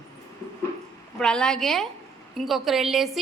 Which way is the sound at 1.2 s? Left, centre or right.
Centre.